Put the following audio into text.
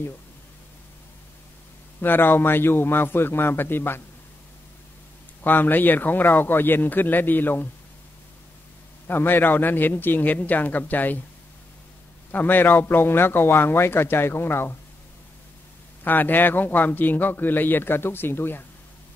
อยู่ เมื่อเรามาอยู่มาฝึกมาปฏิบัติ ความละเอียดของเราก็เย็นขึ้นและดีลง ทำให้เรานั้นเห็นจริงเห็นจังกับใจ ทำให้เราปลงแล้วก็วางไว้กับใจของเรา ธาตุแท้ของความจริงก็คือละเอียดกับทุกสิ่งทุกอย่าง